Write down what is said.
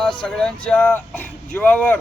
सगळ्यांच्या जीवावर.